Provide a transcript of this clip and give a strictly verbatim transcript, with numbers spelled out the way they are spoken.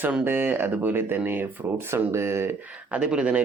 ഉണ്ട്, അതുപോലെ തന്നെ ഫ്രൂട്ട്സ് ഉണ്ട്, അതേപോലെ തന്നെ.